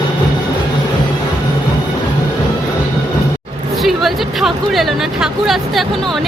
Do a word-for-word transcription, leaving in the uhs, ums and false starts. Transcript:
শ্রী বলছে ঠাকুর এলো না, ঠাকুর আসতে এখনো অনেক।